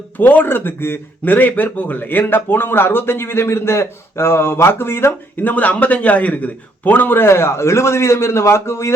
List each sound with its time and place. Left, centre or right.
0.2 s a man's voice: left